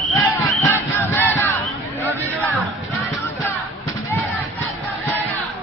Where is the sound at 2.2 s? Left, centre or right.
Centre.